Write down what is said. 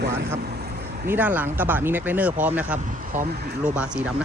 ขวานะครับ นี่ด้านหลังกระบะมีแม็กไลเนอร์พร้อมนะครับ พร้อม roll bar สีดำนะ